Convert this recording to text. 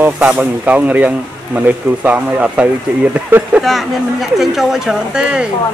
ផ្សារបឹងកេងកងរៀងមនុស្សគូសមហើយអត់ទៅជាអៀត ចាមានម្នាក់ចេញចូលឲ្យច្រើនទេ។